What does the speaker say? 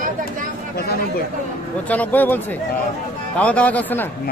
95। 95 বলছে, তাও দেওয়া যাচ্ছে না।